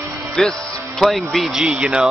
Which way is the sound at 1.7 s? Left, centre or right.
Centre.